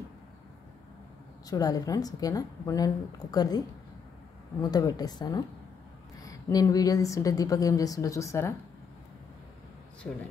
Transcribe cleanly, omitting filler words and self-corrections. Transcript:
చూడాలి ఫ్రెండ్స్, ఓకేనా? ఇప్పుడు నేను కుక్కర్ది మూత పెట్టేస్తాను. నేను వీడియో తీస్తుంటే దీపక్ ఏం చేస్తుండో చూస్తారా? చూడండి.